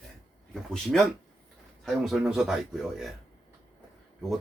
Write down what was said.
이렇게 보시면 사용 설명서 다 있고요. 예. 요거.